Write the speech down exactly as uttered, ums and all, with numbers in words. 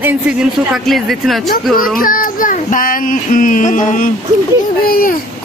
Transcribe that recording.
En sevdiğim sokak lezzetini açıklıyorum. Ben hmm,